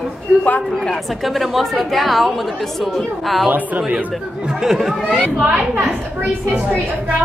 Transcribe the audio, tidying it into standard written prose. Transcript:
4K. Essa câmera mostra até a alma da pessoa. A aura Mostra colorida. Mesmo. That's a brief history of.